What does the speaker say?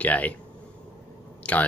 Guy.